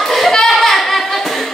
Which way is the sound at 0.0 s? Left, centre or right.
Centre.